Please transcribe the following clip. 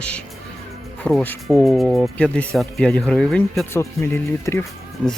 Фрош по 55 гривень 500 мл.